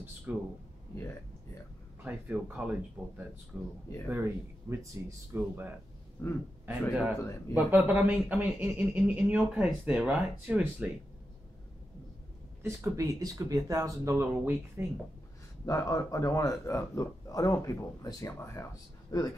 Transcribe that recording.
School. Yeah. Clayfield College bought that school. Yeah. Very ritzy school that. And very good for them. Yeah. But I mean, in your case there, right? Seriously, this could be $1,000 a week thing. No, I don't want to look. I don't want people messing up my house. Look at the